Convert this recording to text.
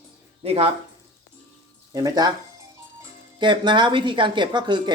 นี่ครับ เห็นไหมจ๊ะ เก็บนะฮะวิธีการเก็บก็คือเก็บ